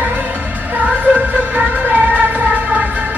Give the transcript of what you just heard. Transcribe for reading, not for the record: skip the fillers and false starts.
เพราะทุกๆครั้งเวลาเธอคอยจะ